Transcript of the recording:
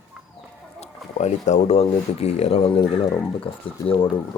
கோழி தவிடு வாங்கிறதுக்கு, இரை வாங்குறதுக்கெல்லாம் ரொம்ப கஷ்டத்துலேயே ஓடும்.